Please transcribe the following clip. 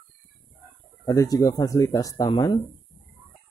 Ada juga fasilitas taman.